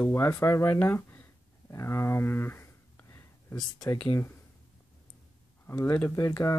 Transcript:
Wi-Fi right now. It's taking a little bit, guys.